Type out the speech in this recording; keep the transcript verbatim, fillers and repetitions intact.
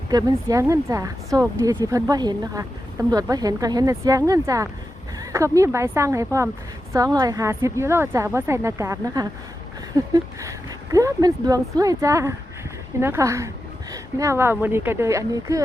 เกิดเป็นเสียเงินจ้ะโชคดีที่เพิ่นบ่เห็นนะคะตำรวจบ่เห็นก็เห็นแต่เสียเงินจ้ะ ก็มีใบสั่งให้พร้อมสองร้อยห้าสิบยูโรจ้ะบ่ใส่หน้ากากนะคะ เกือบเป็นดวงซวยจ้า นี่นะคะ แน่ว่ามื้อนี้ก็เลยอันนี้คือ